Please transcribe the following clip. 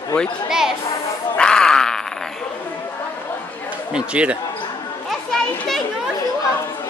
8. 10. Ah! Mentira. Esse aí tem 11 e o outro.